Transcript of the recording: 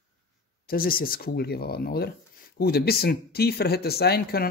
Das ist jetzt cool geworden, oder? Gut, ein bisschen tiefer hätte es sein können.